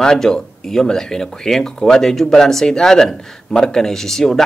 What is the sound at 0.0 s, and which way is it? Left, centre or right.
Speech, centre.